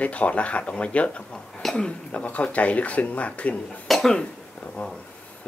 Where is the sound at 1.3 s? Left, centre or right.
Centre.